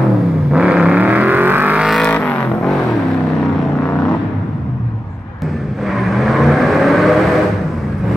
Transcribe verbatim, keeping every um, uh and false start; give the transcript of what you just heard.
(no speech)